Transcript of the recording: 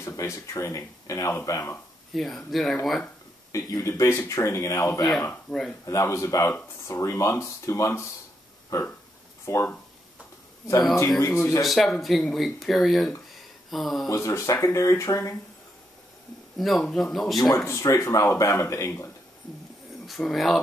Of basic training in Alabama. Yeah, did I what? You did basic training in Alabama. Yeah, right. And that was about 3 months, 2 months, or 4, 17 weeks? It was a 17-week period. Was there secondary training? No. You went straight from Alabama to England. From Alabama.